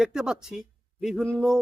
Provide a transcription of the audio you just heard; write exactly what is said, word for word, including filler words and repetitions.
দেখতে পাচ্ছি বিভিন্ন।